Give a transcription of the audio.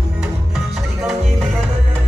Shawty, come give me your lo, lo.